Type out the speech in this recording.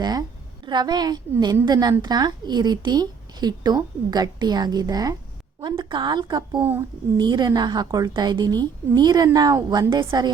ರವೆ ನೆಂದ ನಂತರ ಈ ರೀತಿ ಹಿಟ್ಟು ಗಟ್ಟಿಯಾಗಿದೆ. ಒಂದು 1/4 ಕಪ್ಪು ನೀರನ್ನು ಹಾಕೊಳ್ತಾ ಇದ್ದೀನಿ. ನೀರನ್ನು ಒಂದೇ ಸಾರಿ.